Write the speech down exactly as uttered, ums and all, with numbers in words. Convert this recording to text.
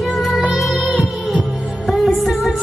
पर सोच।